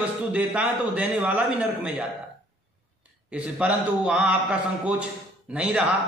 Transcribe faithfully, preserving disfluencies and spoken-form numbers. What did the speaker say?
वस्तु देता है तो देने वाला भी नरक में जाता है। इस परंतु वहां आपका संकोच नहीं रहा।